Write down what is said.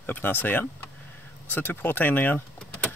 Öppnar sig igen. Och sätter vi på tändningen.